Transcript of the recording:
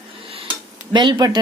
Bell button.